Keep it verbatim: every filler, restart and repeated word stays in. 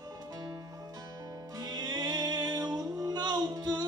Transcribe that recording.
Eu não te